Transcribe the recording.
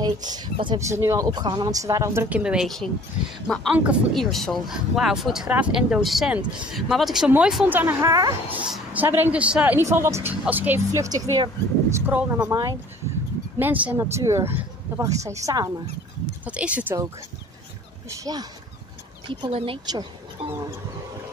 Dat hebben ze nu al opgehangen, want ze waren al druk in beweging. Maar Anke van Iersel, wauw, fotograaf en docent. Maar wat ik zo mooi vond aan haar, zij brengt dus in ieder geval wat ik, als ik even vluchtig weer scroll naar mijn mind, mens en natuur, dat bracht zij samen. Dat is het ook. Dus ja, people and nature. Oh.